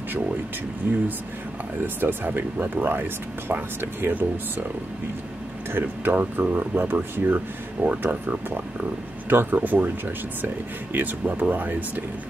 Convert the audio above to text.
Joy to use. This does have a rubberized plastic handle, so the kind of darker rubber here, or darker orange, I should say, is rubberized and